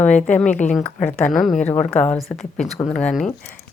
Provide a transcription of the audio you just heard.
అయితే మీకు లింక్ పెడతాను, మీరు కూడా కావాల్సి తెప్పించుకుందరు కానీ.